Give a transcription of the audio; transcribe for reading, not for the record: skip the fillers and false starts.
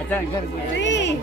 Sí.